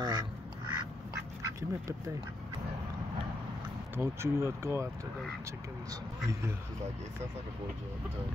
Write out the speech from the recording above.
Come here, Pepe. Don't you go after those chickens. Yeah. She's like, it sounds like a boy joke.